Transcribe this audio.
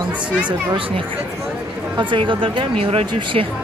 Józef Woźniak. Chodzę jego drogami. Urodził się